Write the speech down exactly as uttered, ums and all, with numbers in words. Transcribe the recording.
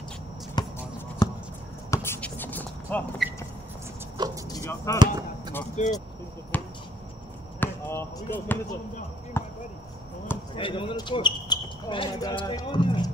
You got seven. Two. Uh, go, come this way. Hey, don't let it score. Oh my God.